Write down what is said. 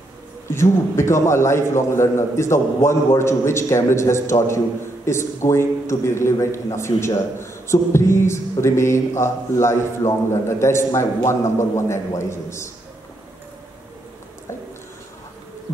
You become a lifelong learner is the one virtue which Cambridge has taught you is going to be relevant in the future. So please remain a lifelong learner. That's my number one advice is. Right?